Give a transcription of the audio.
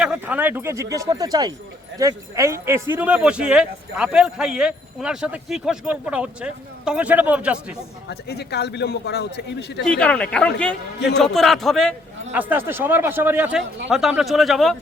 এখন থানায় ঢুকে জিজ্ঞেস করতে চাই যে এই এসি রুমে বসিয়ে আপেল খাইয়ে ওনার সাথে কি খোশ গল্পটা হচ্ছে, তখন সেটা মব জাস্টিস। আচ্ছা, এই যে কাল বিলম্ব করা হচ্ছে, এই বিষয়টা কি কারণে? কারণ কি যে যত রাত হবে আস্তে আস্তে সবার বাসা বাড়ি আছে, হয়তো আমরা চলে যাব।